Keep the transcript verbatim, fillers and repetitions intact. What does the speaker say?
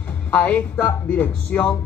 A esta dirección.